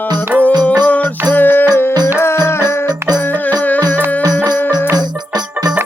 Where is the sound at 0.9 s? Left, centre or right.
Left.